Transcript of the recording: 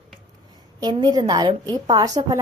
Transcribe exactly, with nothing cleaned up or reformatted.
എന്നിരുന്നാലും, ഈ പാർശ്വഫലങ്ങൾ.